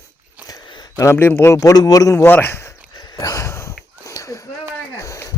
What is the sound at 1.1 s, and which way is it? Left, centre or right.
A man's voice, left.